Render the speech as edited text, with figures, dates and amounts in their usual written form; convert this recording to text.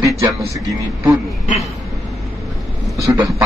Di jam segini pun sudah.